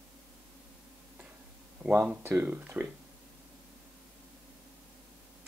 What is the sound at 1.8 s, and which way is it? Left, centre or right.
Speech, right.